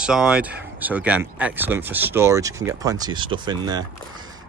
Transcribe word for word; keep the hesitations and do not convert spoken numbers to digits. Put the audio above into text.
Side. So again, excellent for storage. You can get plenty of stuff in there.